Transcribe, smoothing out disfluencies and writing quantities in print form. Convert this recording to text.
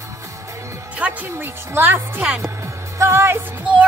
Touch and reach. Last 10. Thighs, floor.